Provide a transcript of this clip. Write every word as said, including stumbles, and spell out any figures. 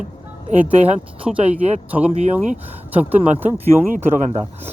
대한 투자이기에 적은 비용이 적든 많든 비용이 들어간다.